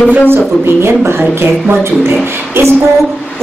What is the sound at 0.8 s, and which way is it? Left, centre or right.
A woman's voice, right.